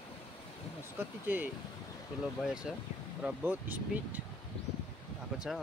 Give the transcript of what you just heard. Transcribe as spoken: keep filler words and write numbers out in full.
हेर्नुहोस् कति चाहिँ ठुलो भएछ र बहुत स्पिड भएको छ।